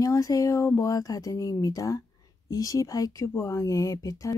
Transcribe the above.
안녕하세요. 모아가드닝입니다. 20 하이큐브 왕의 베타를